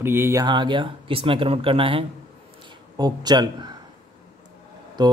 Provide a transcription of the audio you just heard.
और ये यहाँ आ गया, किस में कन्वर्ट करना है, ओक्टल। तो